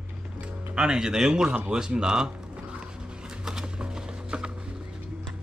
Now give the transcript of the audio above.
안에 이제 내용물을 한번 보겠습니다.